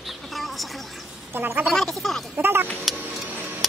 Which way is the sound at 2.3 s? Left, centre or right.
Right.